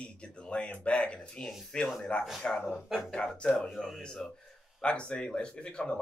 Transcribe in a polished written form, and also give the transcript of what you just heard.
Get the laying back, and if he ain't feeling it, I can kind of tell, you know what I mean? So I can say, like, if it come to